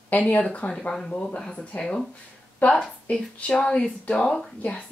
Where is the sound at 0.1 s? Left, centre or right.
Left.